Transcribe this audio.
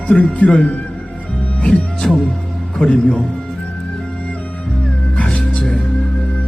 들은 길을 휘청거리며 가실제.